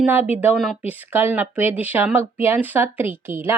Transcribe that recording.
Sinabi daw ng piskal na pwede siya magpiyansa 3K lang.